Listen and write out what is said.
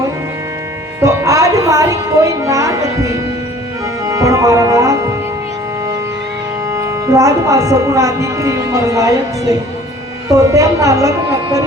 તો આજ મારી કોઈ ના નથી, પણ મારા નાથ, રાજમાં સગુણા દીકરી ઉંમર લાયક છે, તો તેમના લગ્ન કરી.